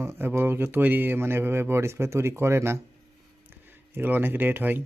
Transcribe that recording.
Available তৈরি, মানে এভাবে বডি স্প্রে তৈরি করে না, এগুলো অনেক রেট হয়।